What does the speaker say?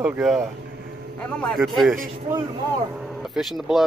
Oh God. Man, I'm gonna have Good fish. Flu tomorrow. Fishing the blood.